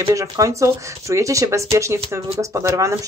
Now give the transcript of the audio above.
Że w końcu czujecie się bezpiecznie w tym wygospodarowanym.